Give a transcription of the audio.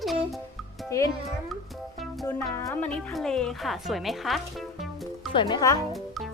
จิน ดูน้ำอันนี้ทะเลค่ะ สวยไหมคะ สวยไหมคะ?